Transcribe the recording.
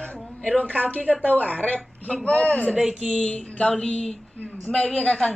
ไอ้รวงข้าวกี้ก็เตาอ่ะแรปฮิปฮอปสะเดยกีเกาหลี แม่เวียกะข้าง